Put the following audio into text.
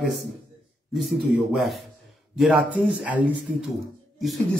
Person, listen to your wife. There are things I listen to. You see this.